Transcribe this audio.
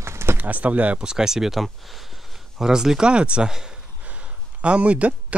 Оставляю, пускай себе там развлекаются. А мы да.